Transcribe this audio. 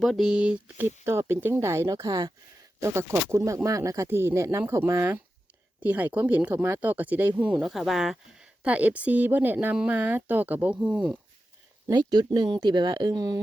บ่ดีคลิปต่อเป็นจังใดเนาะค่ะต่อก็ขอบคุณมากๆนะคะ ที่แนะนำเข้ามา ที่ให้ความเห็นเข้ามาต่อก็สิได้ฮู้เนาะค่ะว่า ถ้า FC บ่แนะนำมาต่อก็บ่ฮู้ ในจุดหนึ่งที่แบบว่า